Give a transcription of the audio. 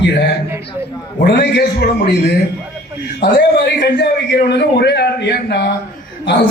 உடனே கேஸ் போட முடியுது. அதே மாதிரி கஞ்சா விற்கிறவனுக்கும் ஒரே ஆள். ஏன்னா